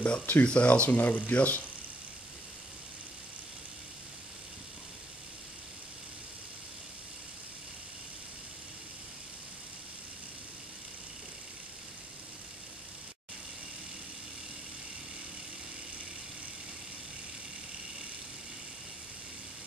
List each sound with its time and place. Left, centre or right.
0.0 s speech: left